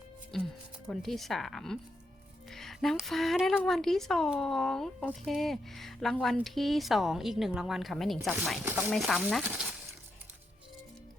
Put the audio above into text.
คนที่สาม น้ำฟ้าได้รางวัลที่สองโอเค รางวัลที่สองอีกหนึ่งรางวัลค่ะแม่หนิงจับใหม่ต้องไม่ซ้ำนะ